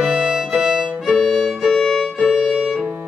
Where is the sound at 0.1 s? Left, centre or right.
Centre.